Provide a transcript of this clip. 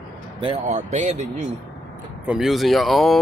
They are banning you from using your own.